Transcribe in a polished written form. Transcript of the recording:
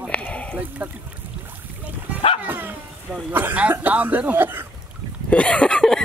លេចទឹកដល់យកអែបដើមទៀត។